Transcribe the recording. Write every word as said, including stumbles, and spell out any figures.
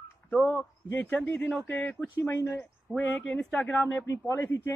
तो ये चंद ही दिनों के कुछ ही महीने हुए हैं कि इंस्टाग्राम ने अपनी पॉलिसी चेंज।